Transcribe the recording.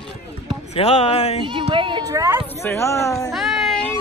Say hi. Did you wear your dress? Say hi. Hi.